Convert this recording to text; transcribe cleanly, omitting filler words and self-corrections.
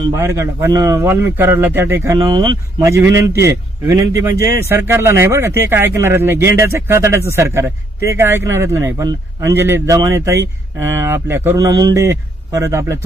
बाहेर काढला. पण वाल्मिक कराडला त्या ठिकाणाहून माझी विनंती आहे, विनंती म्हणजे सरकारला नाही बरं का, ते काय ऐकणारच नाही, गेंड्याचं कातड्याचं सरकार आहे, ते काय ऐकणारच नाही. पण अंजली दमाने ताई, आपल्या करुणा मुंडे, परत आपल्या.